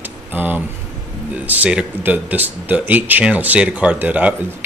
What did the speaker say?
SATA, the 8-channel SATA card that I